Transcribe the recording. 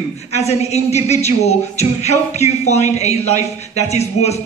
As an individual to help you find a life that is worth.